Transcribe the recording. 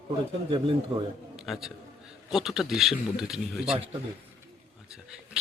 করেছেন জ্যাভলিন থ্রোয়ে। আচ্ছা, কতটা দেশের মধ্যে তিনি হয়েছেন? 22টা দেশ। আচ্ছা।